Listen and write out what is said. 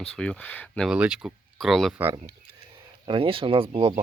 Свою невеличку кролеферму. Раніше у нас було